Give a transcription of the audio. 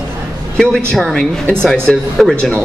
He will be charming, incisive, original.